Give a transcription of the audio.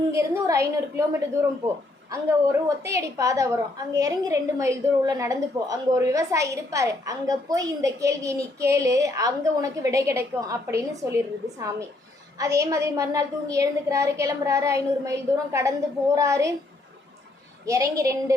இங்கேருந்து ஒரு 500 கிலோமீட்டர் தூரம் போ, அங்கே ஒரு ஒத்தையடி பாதை வரும், அங்கே இறங்கி 2 மைல் தூரம் உள்ள நடந்து போ, அங்கே ஒரு விவசாயி இருப்பார், அங்கே போய் இந்த கேள்வியை நீ கேளு, அங்கே உனக்கு விடை கிடைக்கும் அப்படின்னு சொல்லிடுறது சாமி. அதே மாதிரி மறுநாள் தூங்கி எழுந்துக்கிறாரு, கிளம்புறாரு, 500 மைல் தூரம் கடந்து போகிறாரு. இறங்கி 2